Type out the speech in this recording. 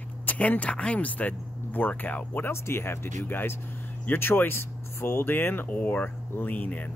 10 times the workout. What else do you have to do, guys? Your choice, fold in or lean in.